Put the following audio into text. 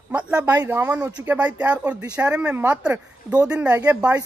मतलब भाई रावण हो चुके भाई तैयार और दशहरे में मात्र 2 दिन रह गए, 22।